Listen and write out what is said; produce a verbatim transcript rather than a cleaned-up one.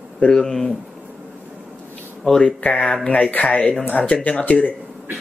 រឿងអូរៀបការថ្ងៃខែអីហ្នឹងអញ្ចឹងអញ្ចឹងអត់ជឿទេ។